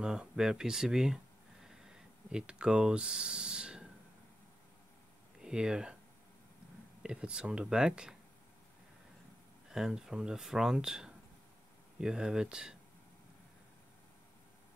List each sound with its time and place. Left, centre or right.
0.0 s speech: centre
5.4 s speech: centre
7.0 s speech: centre
9.7 s speech: centre